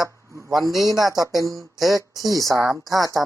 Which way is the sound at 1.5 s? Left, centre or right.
Right.